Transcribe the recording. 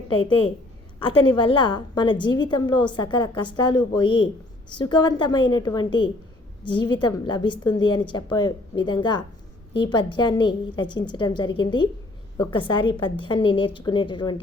అయితే అతని వల్ల మన జీవితంలో సకల కష్టాలు పోయి సుఖవంతమైనటువంటి జీవితం లభిస్తుంది అని చెప్పే విధంగా ఈ పద్యాన్ని రచించడం జరిగింది. ఒక్కసారి పద్యాన్ని నేర్చుకునేటటువంటి.